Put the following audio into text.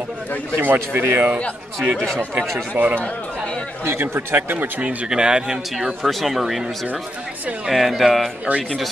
You can watch video, see additional pictures about him. You can protect him, which means you're going to add him to your personal marine reserve, and or you can just